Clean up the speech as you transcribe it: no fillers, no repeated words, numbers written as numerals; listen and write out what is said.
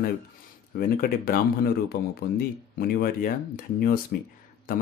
వెనుకటి బ్రాహ్మణ రూపము పొంది, మునివర్య, ధన్యోస్మి. తమ